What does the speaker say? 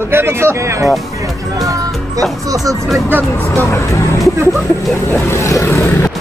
Kaya mag-subscribe dyan.